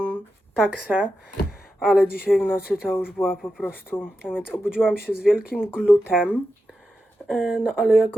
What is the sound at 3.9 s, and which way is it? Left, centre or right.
Speech, left.